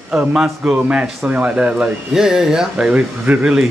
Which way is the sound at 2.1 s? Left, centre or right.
Centre.